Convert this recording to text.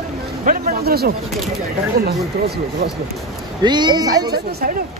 Madam madam, बसो. Side side.